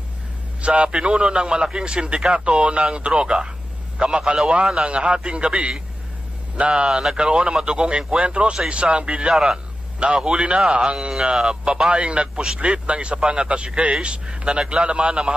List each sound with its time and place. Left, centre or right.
0.6 s a man's voice: right
9.3 s a man's voice: centre
9.9 s a man's voice: right